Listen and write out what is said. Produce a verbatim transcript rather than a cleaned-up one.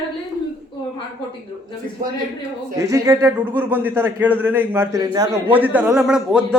ಮಾಡ್ಕೊಟ್ಟಿದ್ರು ನಮ್ಮ secretary ಹೋಗಿ. Educated ಹುಡುಗರು ಬಂದು ಈ ಥರ ಕೇಳಿದ್ರೇನೆ ಹಿಂಗೆ ಮಾಡ್ತೀರಿ. ಯಾರು ಓದಿದ್ದಾರಲ್ಲ ಮೇಡಮ್, ಓದ್ದ.